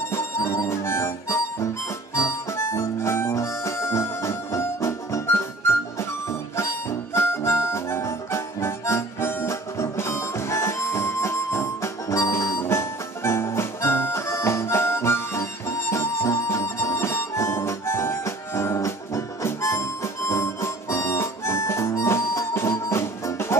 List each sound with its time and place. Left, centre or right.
0.1 s harmonica: left
7.2 s harmonica: left